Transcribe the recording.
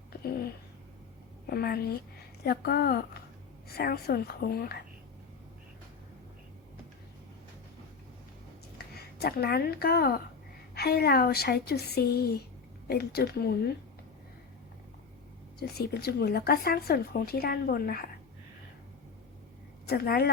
ประมาณนี้ แล้วก็ สร้างส่วนโค้งค่ะ จากนั้นก็ให้เราใช้จุด C เป็นจุดหมุน จุด C เป็นจุดหมุน แล้วก็สร้างส่วนโค้งที่ด้านบนนะคะ จากนั้น